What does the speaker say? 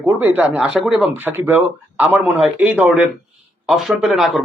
করবে, এটা আমি আশা করি। এবং সাকিব ভাইও আমার মনে হয় এই ধরনের অপশন পেলে না করবে।